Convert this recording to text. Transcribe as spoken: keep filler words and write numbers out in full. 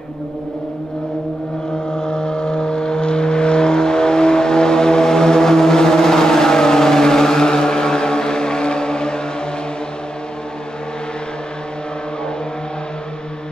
(no speech)